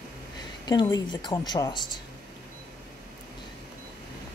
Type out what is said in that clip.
Going to leave the contrast.